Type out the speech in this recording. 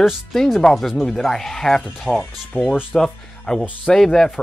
There's things about this movie that I have to talk spoiler stuff. I will save that for